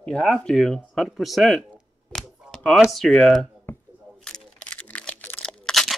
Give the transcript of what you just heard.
You have to. 100%. Austria.